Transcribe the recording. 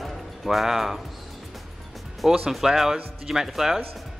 Wow. Awesome flowers. Did you make the flowers?